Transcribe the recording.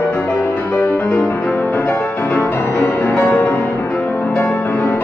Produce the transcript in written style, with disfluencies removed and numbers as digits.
(no speech)